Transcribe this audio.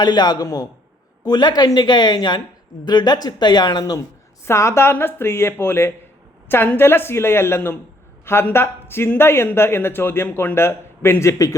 ആളിലാകുമോ? കുലകന്യകയായ ഞാൻ ദൃഢചിത്തയാണെന്നും സാധാരണ സ്ത്രീയെ പോലെ ചഞ്ചലശീലയല്ലെന്നും ഹന്ത ചിന്ത എന്ത് എന്ന ചോദ്യം കൊണ്ട് വ്യഞ്ജിപ്പിക്കുന്നു.